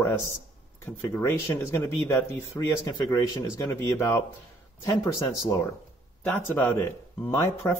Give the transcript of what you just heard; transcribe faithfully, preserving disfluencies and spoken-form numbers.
S configuration is gonna be that the three S configuration is gonna be about ten percent slower. That's about it. My preference.